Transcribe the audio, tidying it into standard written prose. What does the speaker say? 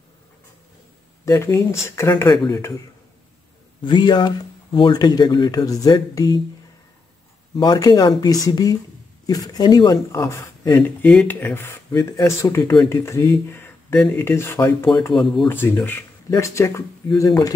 That means current regulator, VR voltage regulator, ZD marking on PCB. If any one of and 8F with SOT23, then it is 5.1 volt Zener. Let's check using multi.